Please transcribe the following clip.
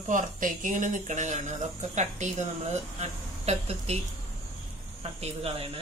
പുറത്തേക്ക് ഇങ്ങനെ നിൽക്കണ കാണാം. അതൊക്കെ കട്ട് ചെയ്ത് നമ്മൾ അറ്റത്തെത്തി കട്ട് ചെയ്ത് കളയണേ.